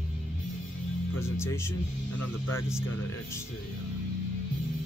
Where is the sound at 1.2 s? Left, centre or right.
Centre.